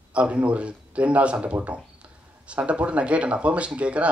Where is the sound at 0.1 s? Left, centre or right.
Right.